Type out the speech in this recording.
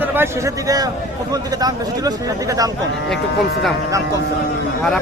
ভাই, শেষের দিকে, প্রথমের দিকে দাম বেশি ছিল, শেষের দিকে দাম কম। একটু কমছে দাম। দাম কমছে। আর।